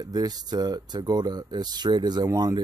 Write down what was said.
This to go to as straight as I wanted it.